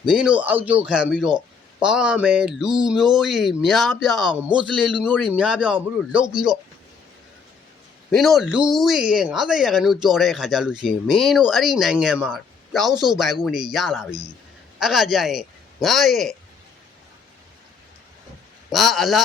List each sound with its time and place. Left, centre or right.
0.0 s speech: centre
8.1 s speech: centre
12.9 s speech: centre
13.7 s a man's voice: centre
18.7 s speech: centre